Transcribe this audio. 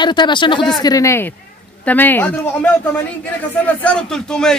طيب عشان ناخد سكرينات. تمام. بعد 480 جنيه كسرنا سعره ب 300.